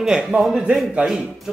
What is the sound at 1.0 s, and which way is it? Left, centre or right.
Speech, right.